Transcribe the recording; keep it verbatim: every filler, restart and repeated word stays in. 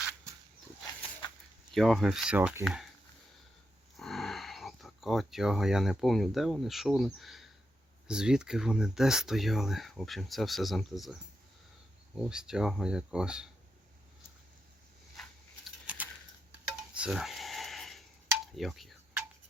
Тут тяги всякі. Отака тяга, я не пам'ятаю, де вони, що вони, звідки вони, де стояли. В общем, це все з М Т З. Ось тяга якась. Це як їх?